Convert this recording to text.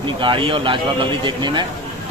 गाड़ी है और लाजवाब लग रही देखने में।